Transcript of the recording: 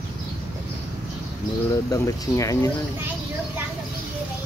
មើលលើដឹងតែឆ្ងាញ់ហើយ។